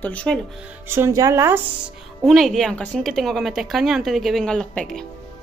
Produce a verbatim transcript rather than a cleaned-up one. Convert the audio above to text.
El suelo. Son ya las una y diez, aunque así que tengo que meter caña antes de que vengan los peques.